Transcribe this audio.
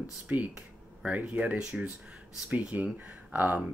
Speak, right? He had issues speaking.